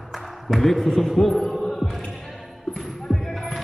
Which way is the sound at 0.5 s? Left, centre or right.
Centre.